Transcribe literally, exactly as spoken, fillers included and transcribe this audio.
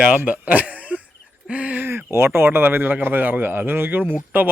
ഭ്രാന്ത. ഓട്ടം ഓട്ട സമയത്ത് ഇവിടെ കിടന്ന് കറങ്ങുക. അത് നോക്കിയോട് മുട്ട.